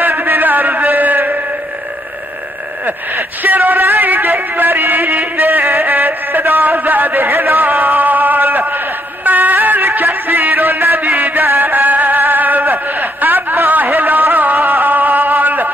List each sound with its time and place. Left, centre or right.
0.0 s a sound: right
2.8 s speech: right
4.0 s music: right
5.9 s chant: right
6.8 s speech: right
7.2 s a sound: right
10.2 s music: right